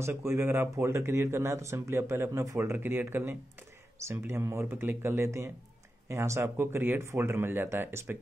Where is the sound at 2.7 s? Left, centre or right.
Right.